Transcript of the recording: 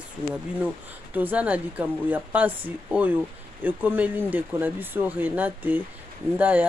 Asunga bino. Toza na likambo ya pasi oyo ekomeli ndeko na biso Renate Ndaya.